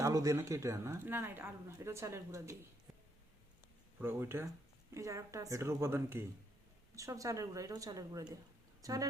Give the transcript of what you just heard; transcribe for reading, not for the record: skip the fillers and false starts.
আলু দিয়ে নাকি এটা না? না না, এটা আলু না, এটা চালের গুঁড়া দিই। পুরো ওইটা? এই যে আরেকটা আছে। এটার উপাদান কি? সব চালের গুঁড়া, এটাও চালের গুঁড়া দিয়ে। চালের।